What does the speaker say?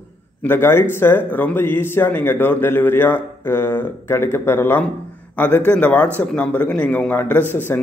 இந்த கைட்ஸை ரொம்ப ஈஸியாக நீங்கள் டோர் டெலிவரியாக கிடைக்க பெறலாம். அதுக்கு இந்த வாட்ஸ்அப் நம்பருக்கு நீங்கள் உங்கள் அட்ரஸை சென்ட்.